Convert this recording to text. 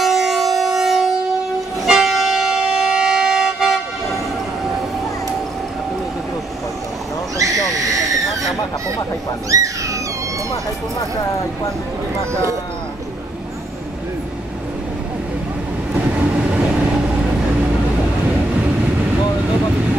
A tu jedzie drugi pociąg. No, to ciągnie. Macha, macha, pomachaj panu. Pomachaj, pomachaj, pan do ciebie macha.